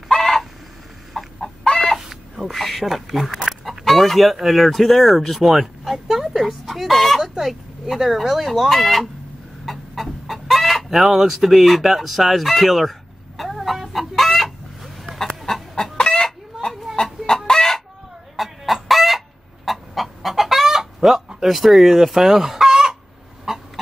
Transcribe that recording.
Oh, shut up, you. And where's the other? Are there two there or just one? I thought there's two there. It looked like either a really long one. That one looks to be about the size of Killer. Well, there's three that I found.